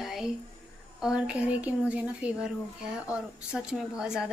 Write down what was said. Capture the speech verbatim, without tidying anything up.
आए और कह रहे कि मुझे ना फीवर हो गया है और सच में बहुत ज़्यादा।